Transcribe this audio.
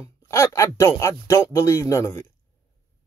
I don't believe none of it.